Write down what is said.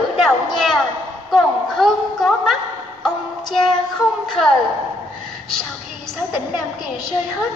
Đạo nhà còn hơn có mắt ông cha không thờ. Sau khi sáu tỉnh Nam Kỳ rơi hết.